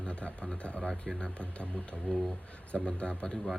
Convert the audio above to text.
Bandhatha bandhatha rāgena bandhamatthu vo, samantā parivāretha